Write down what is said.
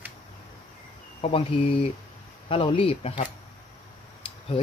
เพราะบางทีถ้าเรารีบนะครับ เผลอ